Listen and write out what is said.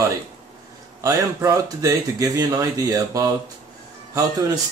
I am proud today to give you an idea about how to